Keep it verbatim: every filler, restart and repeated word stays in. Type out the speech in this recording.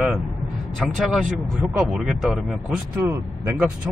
장착하시고 그 효과 모르겠다 그러면 고스트 냉각수.